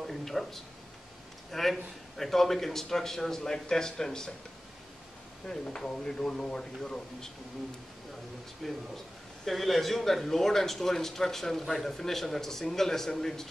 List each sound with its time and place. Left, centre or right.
0.0 s a man's voice: centre
5.9 s a man's voice: centre
8.6 s a man's voice: centre